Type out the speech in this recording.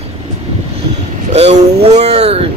And word.